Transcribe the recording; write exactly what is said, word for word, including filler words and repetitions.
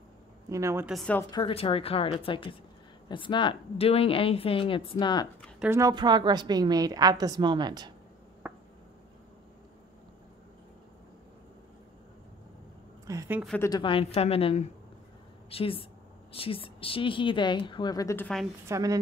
You know, with the self-purgatory card, it's like it's, it's not doing anything. It's not, there's no progress being made at this moment. I think for the divine feminine, she's, she's, she, he, they, whoever the divine feminine